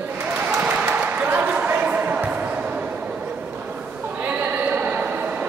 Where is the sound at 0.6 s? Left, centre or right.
Centre.